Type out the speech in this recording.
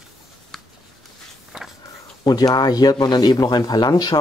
Und ja, hier hat man dann eben noch ein paar Landschaften.